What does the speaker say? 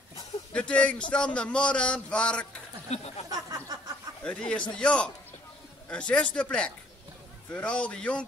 De tegenstander moet aan het werk. Het eerste jaar, een zesde plek. Voor al die jong.